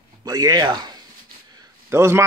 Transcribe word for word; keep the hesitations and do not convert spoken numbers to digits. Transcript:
But yeah, those my.